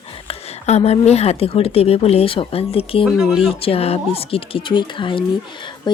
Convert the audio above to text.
আমার মেয়ে হাতে খড়ি দেবে বলে সকাল থেকে মুড়ি, চা, বিস্কিট কিছুই খায়নি। ওই।